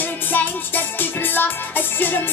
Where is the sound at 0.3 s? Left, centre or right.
Left.